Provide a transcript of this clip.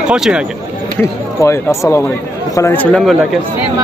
Qoching aka. Qoyil, assalomu alaykum. Buqalar necha puldan bo'ldi aka?